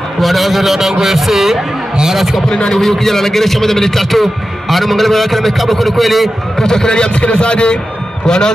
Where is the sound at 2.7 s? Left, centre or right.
Centre.